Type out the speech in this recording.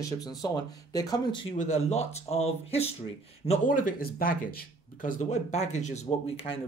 And so on, they're coming to you with a lot of history. Not all of it is baggage, because the word baggage is what we kind of